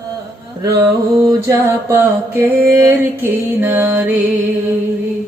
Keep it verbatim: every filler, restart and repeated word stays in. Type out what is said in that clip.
রওজা পাকের কিনারে।